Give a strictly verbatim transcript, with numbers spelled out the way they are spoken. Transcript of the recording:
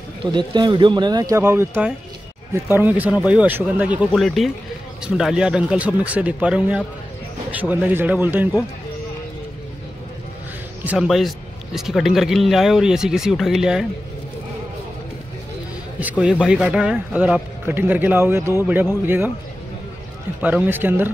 तो देखते हैं वीडियो में बने क्या भाव बिकता है। देख पा रहे होंगे किसानों भाइयों, अश्वगंधा की एक और क्वालिटी, इसमें डालिया डंकल सब मिक्स है, देख पा रहे होंगे आप। अश्वगंधा की जड़ें बोलते हैं इनको। किसान भाई इसकी कटिंग करके ले आए और ऐसी किसी उठा के ले आए। इसको एक भाई काटा है, अगर आप कटिंग करके लाओगे तो वो बढ़िया भाव बिकेगा। देख पा रहे होंगे इसके अंदर।